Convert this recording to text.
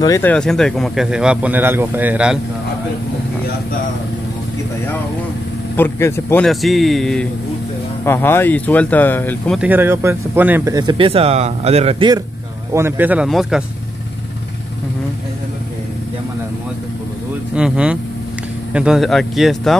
Ahorita yo siento que como que se va a poner algo federal. Ah, pero como que ya está la mosquita ya, vamos. Porque se pone así. Dulce, ¿va? Ajá, y suelta el, ¿cómo te dijera yo? Pues se pone, se empieza a derretir. Donde empiezan las moscas. Eso es lo que llaman las moscas por lo dulce. Entonces aquí está.